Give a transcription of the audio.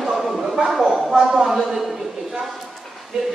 Tòa chủ đã bác bỏ hoàn toàn nhận định của viện kiểm sát.